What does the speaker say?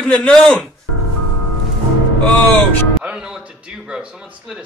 Have known. Oh, I don't know what to do, bro. Someone slid a